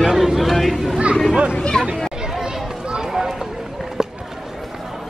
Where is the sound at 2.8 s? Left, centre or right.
Right.